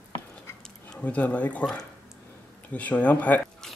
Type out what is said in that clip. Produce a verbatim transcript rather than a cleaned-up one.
稍微再来一块这个小羊排。